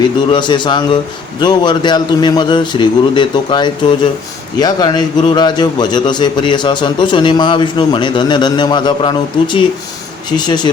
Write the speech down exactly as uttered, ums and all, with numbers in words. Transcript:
दूर असे सांग. जो वर द्याल तुम्ही मज, श्री गुरु देतो काय चोज. या कारणे गुरुराज भजत असे परियसा. संतोषोनी महाविष्णू म्हणे, धन्य धन्य माझा प्राणू, तुची शिष्य.